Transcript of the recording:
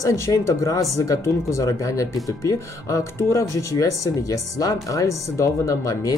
Unchained to gra z gatunku zarabiania P2P, która w rzeczywistości nie jest zła, ale zdecydowanie ma.